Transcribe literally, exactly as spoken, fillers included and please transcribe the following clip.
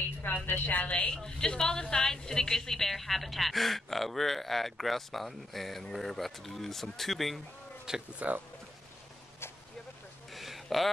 From the chalet, just follow the signs to the grizzly bear habitat. Uh, we're at Grouse Mountain and we're about to do some tubing. Check this out. All